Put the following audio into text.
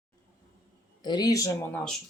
Ріжемо нашу.